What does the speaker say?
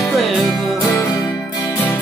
Forever.